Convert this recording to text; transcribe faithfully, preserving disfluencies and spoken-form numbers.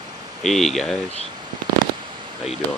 Hey guys, how you doing?